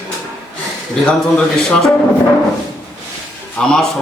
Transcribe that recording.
বিধানচন্দ্র বিশ্বাস আমার।